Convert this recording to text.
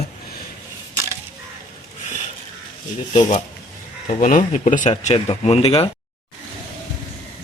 ఇది తువ్వను ఇప్పుడు సెట్ చేద్దాం. ముందుగా.